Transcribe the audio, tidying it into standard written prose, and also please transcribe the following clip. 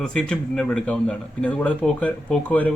റെസിപ്റ്റും print എടുക്കാവുന്നതാണ്. പിന്നെ അതുകൂടാതെ പോക്ക് വരവ്.